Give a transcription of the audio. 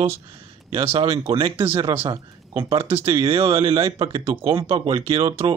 Ya saben, conéctense, raza. Comparte este video, dale like para que tu compa o cualquier otro.